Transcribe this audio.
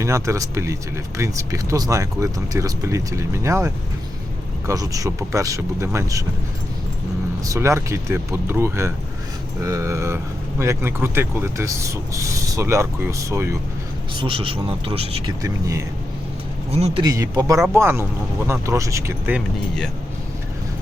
Міняти розпилителі. В принципі, хто знає, коли там ті розпилителі міняли. Кажуть, що, по-перше, буде менше солярки йти, по-друге, ну, як не крути, коли ти соляркою сою сушиш, вона трошечки темніє. Внутрі їй по барабану, ну, вона трошечки темніє.